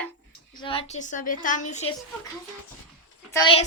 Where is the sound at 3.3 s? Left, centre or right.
Centre.